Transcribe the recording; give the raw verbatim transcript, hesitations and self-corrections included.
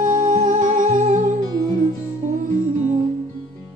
Wanna fall in love.